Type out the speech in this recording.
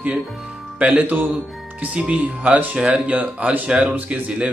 कि पहले तो किसी भी हर शहर या हर शहर और उसके ज़िले।